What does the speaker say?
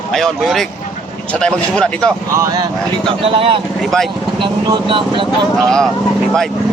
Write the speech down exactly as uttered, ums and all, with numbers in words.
Ngayon, Boy Rick, saan tayo magsisimula? Dito. Ah, ayan. three five na lang yan. three five. Pag nanonood na, vlog ko. Oo, three five.